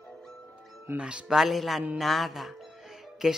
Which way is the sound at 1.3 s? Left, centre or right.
Centre.